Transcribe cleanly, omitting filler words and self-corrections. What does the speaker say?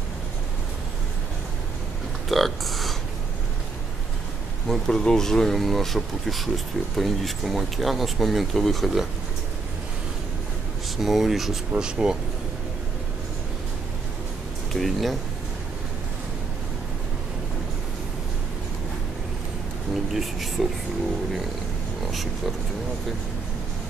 Так, мы продолжаем наше путешествие по Индийскому океану. С момента выхода с Мауришис прошло 3 дня. Не 10 часов своего времени. Наши координаты.